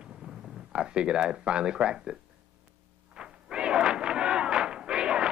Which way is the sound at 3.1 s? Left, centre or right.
Centre.